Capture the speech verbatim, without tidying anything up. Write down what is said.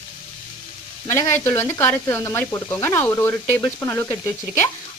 மிளகாய்த்தூள் வந்து காரத்துக்கு தகுந்த மாதிரி போட்டுக்கோங்க. நான் ஒரு ஒரு டேபிள் ஸ்பூன் அளவுக்கு எடுத்து வச்சிருக்கேன்.